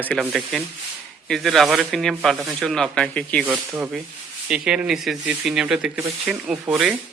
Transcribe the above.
ছিলাম দেখেন, এই যে রাবারের প্রিমিয়াম পাল্টানোর জন্য আপনাকে কি করতে হবে, এখানে নিচে যে প্রিমিয়ামটা দেখতে পাচ্ছেন, উপরে।